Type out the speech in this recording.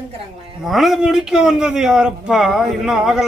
மனது முடிக்க வந்தது யாரப்பா? இன்னும் ஆகல.